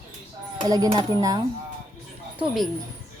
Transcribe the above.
Lalagyan natin ng tubig.